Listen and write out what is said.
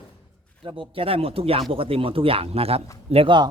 ระบบจะได้หมดทุกอย่างปกติหมดทุกอย่างนะครับ แล้วก็